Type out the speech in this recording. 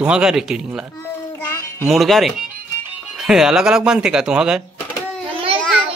तुहा घर रे किड़िंग लाल? मुर्गा रे। अलग अलग बनथे का तुहा घर?